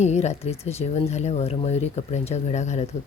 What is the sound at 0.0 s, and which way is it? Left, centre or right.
Speech, left.